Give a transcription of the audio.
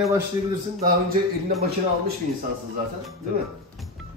Başlayabilirsin. Daha önce eline makine almış bir insansın zaten, değil mi?